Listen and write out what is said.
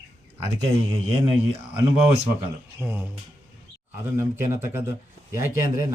ಅದಕ್ಕೆ ಈಗ ಏನು ಅನುಭವಿಸ್ಬೇಕದು. ಅದು ನಂಬಿಕೆ ಅನ್ನತಕ್ಕದ್ದು. ಯಾಕೆ ಅಂದರೆ.